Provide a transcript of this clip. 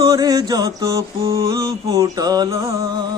করে যত ফুল ফোটালাম।